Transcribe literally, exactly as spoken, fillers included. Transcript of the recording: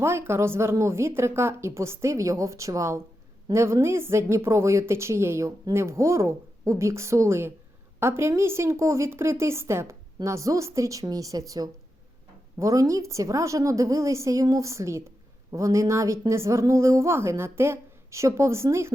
Вайка розвернув вітрика і пустив його в чвал. Не вниз за Дніпровою течією, не вгору, у бік Сули, а прямісінько у відкритий степ, назустріч місяцю. Воронівці вражено дивилися йому вслід. Вони навіть не звернули уваги на те, що повз них.